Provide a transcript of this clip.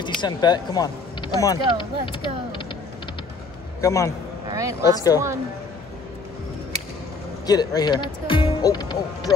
50 cent bet. Come on. Come on. Let's go. Let's go. Come on. All right, last Let's go. One. Get it right here. Let's go. Oh, oh,